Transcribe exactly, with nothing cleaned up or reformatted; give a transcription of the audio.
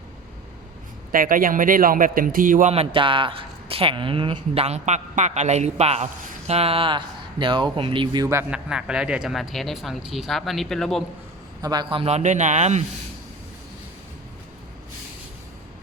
แต่ก็ยังไม่ได้ลองแบบเต็มที่ว่ามันจะแข็งดังปักปักอะไรหรือเปล่า ถ้าเดี๋ยวผมรีวิวแบบหนักๆแล้วเดี๋ยวจะมา test ให้ฟังอีกทีครับ อันนี้เป็นระบบระบายความร้อนด้วยน้ำ